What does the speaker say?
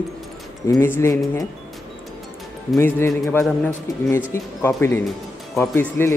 Image लेनी है। Image लेने के बाद हमने उसकी इमेज की कॉपी लेनी है। कॉपी इसलिए।